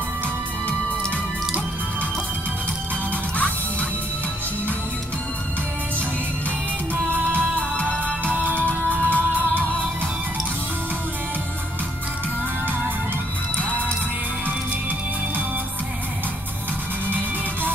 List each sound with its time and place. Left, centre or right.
7.1 s music: right
7.7 s music: left
8.4 s music: right
8.6 s music: left